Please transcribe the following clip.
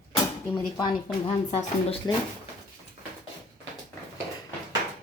मध्ये पाणी पण घाण साचून बसलंय.